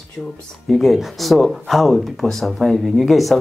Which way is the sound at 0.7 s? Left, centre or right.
Centre.